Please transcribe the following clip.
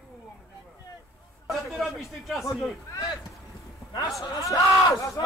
Co ty robisz tymczasem? Nasz, nasz!